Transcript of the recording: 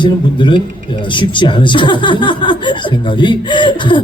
분들은 쉽지 않으실 것 같은 생각이.